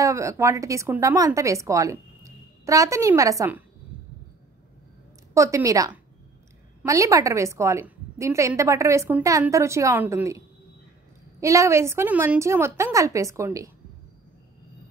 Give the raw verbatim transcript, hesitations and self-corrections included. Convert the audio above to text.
Quantity తీసుకుంటామో అంత వేసుకోవాలి. తర్వాత నిమ్మరసం, కొత్తిమీర, మళ్ళీ బటర్ వేసుకోవాలి. దీంట్లో ఎంత బటర్ వేసుకుంటే అంత రుచిగా ఉంటుంది. ఇలాగ వేసుకొని మంచిగా మొత్తం కలిపేసుకోండి.